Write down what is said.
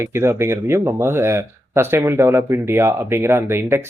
வகிக்குது அப்படிங்கிறதையும் நம்ம சஸ்டைனபிள் டெவலப் இந்தியா அப்படிங்கிற அந்த இண்டெக்ஸ்.